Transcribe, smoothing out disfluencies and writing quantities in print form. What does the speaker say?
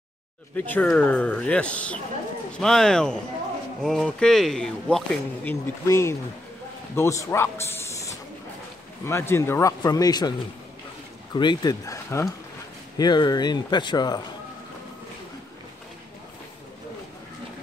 Picture, yes. Smile. Okay, walking in between those rocks. Imagine the rock formation created, huh? Here in Petra.